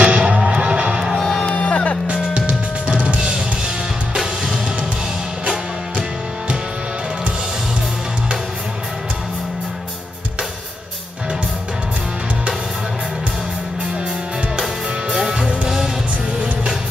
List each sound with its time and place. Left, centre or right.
0.0 s music: right
1.5 s music: left
2.0 s music: right
14.6 s music: centre